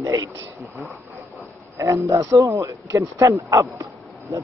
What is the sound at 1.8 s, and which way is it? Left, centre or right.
A man's voice, right.